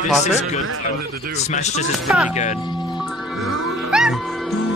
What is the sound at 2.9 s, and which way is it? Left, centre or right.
Music, centre.